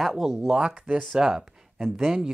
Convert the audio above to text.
That will lock this up, and then you